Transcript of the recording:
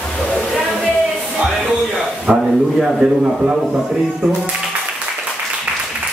Aleluya. Aleluya. Denle un aplauso a Cristo.